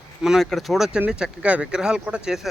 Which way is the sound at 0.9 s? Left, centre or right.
Centre.